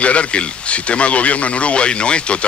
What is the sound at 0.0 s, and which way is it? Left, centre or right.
Speech, left.